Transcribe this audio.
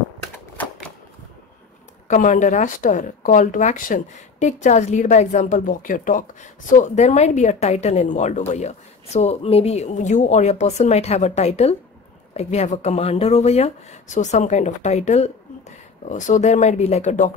Commander Ashtar, call to action, take charge, lead by example, walk your talk. So there might be a title involved over here. So maybe you or your person might have a title, like we have a commander over here, so some kind of title. So there might be like a doctor.